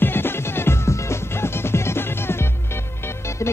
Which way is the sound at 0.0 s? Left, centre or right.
Left.